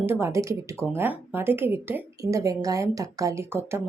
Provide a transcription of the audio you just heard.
வந்து வதக்கி விட்டுக்கோங்க. வதக்கி விட்டு இந்த வெங்காயம், தக்காளி, கொத்தமல்லி.